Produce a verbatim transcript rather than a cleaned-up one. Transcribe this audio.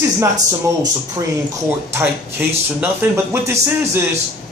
This is not some old Supreme Court type case or nothing, but what this is is